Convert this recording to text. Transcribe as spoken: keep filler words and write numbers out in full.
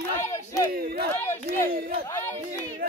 Neeraj.